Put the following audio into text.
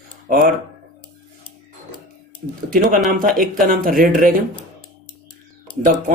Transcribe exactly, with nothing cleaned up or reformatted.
और तीनों का नाम था, एक का नाम था red dragon, the.